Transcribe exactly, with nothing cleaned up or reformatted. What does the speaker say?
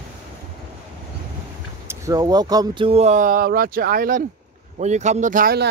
So welcome to uh, Racha Island. When you come to Thailand.